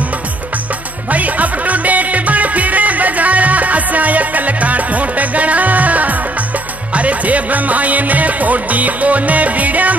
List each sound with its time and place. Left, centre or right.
1.1 s music: right